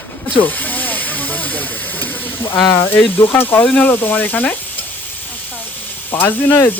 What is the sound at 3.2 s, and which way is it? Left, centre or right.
Speech, left.